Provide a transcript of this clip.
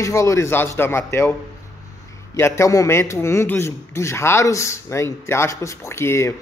Valorizados da Mattel e até o momento um dos raros, né, entre aspas, porque